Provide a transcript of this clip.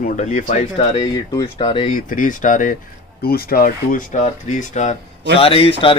Model, ये 5 star है, ये 2 स्टार है, ये 3 स्टार है, 2 star, 2 star, 3 star, सारे ही स्टार।